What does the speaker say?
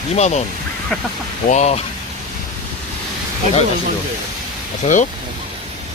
2만원. 와. 아, 돈 가시죠. 얼마인데? 아, 저요?